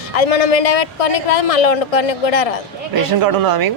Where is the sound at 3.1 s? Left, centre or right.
Right.